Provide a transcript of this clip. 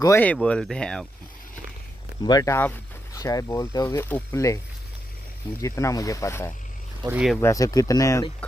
गोहे बोलते हैं आप, बट आप शायद बोलते होगे उपले, जितना मुझे पता है। और ये वैसे कितने।